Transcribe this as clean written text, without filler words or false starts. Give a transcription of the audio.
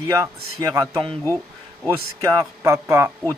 Sierra Tango, Oscar Papa.